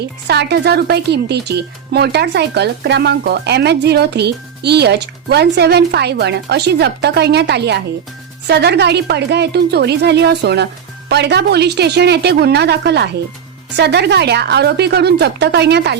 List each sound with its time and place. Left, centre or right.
0.0 s speech: right